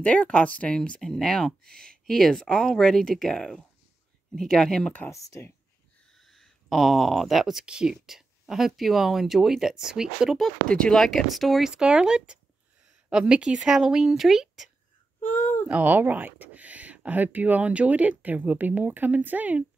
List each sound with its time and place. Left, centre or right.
0.0 s speech: left
1.0 s speech: centre
5.1 s speech: left
6.1 s speech: centre
10.7 s speech: centre
11.1 s speech: centre
11.6 s speech: centre
15.7 s speech: right